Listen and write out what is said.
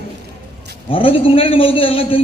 வர்றதுக்கு முன்னாடி நம்ம வந்து எல்லாம் தெரிஞ்சு.